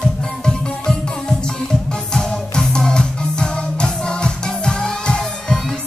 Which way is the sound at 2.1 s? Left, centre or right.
Centre.